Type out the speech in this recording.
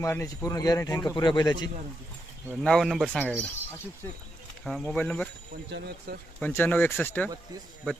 मारण्याची पूर्ण गॅरंटी आहे का पुऱ्या बैलाची? बरं, नाव आणि नंबर सांगा एकदा. आशिफ शेख. हां, मोबाईल नंबर? 9561. 9561. 32.